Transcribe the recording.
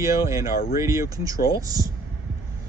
And our radio controls.